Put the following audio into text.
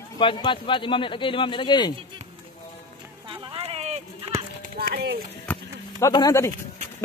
Cepat, cepat, cepat. 5 menit lagi, 5 menit lagi. Tahan tadi.